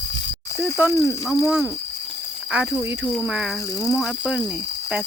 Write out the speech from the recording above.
ซื้อต้นมะม่วง R2E2 มาหรือมะม่วงแอปเปิลนี่